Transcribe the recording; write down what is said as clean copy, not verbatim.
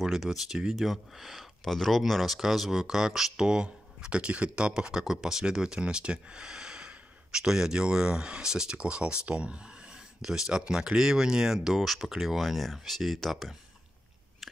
Более 20 видео. Подробно рассказываю, как, что, в каких этапах, в какой последовательности, что я делаю со стеклохолстом. То есть от наклеивания до шпаклевания, все этапы.